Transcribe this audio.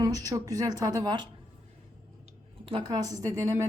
Çok güzel tadı var. Mutlaka siz de denemeli.